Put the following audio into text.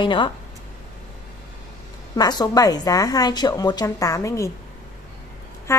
Nữa. Mã số 7 giá 2.180.000.